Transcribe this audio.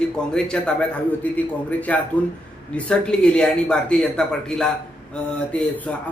काँग्रेसच्या ताब्यात हवी होती ती काँग्रेसच्या हातून निसटली गेली आणि भारतीय जनता पार्टीला ते.